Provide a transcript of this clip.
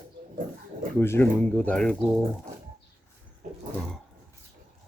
교실 문도 달고.